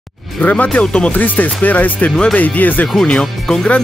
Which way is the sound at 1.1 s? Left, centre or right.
Left.